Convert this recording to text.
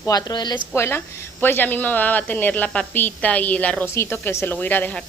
4 de la escuela, pues ya mi mamá va a tener la papita y el arrocito que se lo voy a ir a dejar.